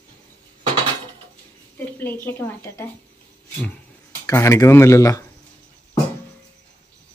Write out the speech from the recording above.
ഇതൊരു പ്ലേറ്റിലേക്ക് മാറ്റട്ടെ. കാണിക്കുന്നൊന്നുമില്ലല്ലോ.